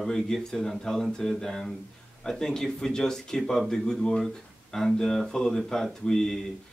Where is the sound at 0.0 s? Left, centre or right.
Centre.